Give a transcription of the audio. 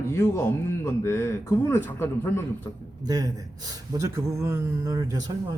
이유가 없는 건데 그 부분을 잠깐 좀 설명 좀 부탁드립니다. 네, 네. 먼저 그 부분을 이제 설명.